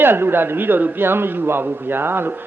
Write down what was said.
ကလှူတာ တပည့်တော်တို့ ပြန်မယူပါဘူးဗျာလို့။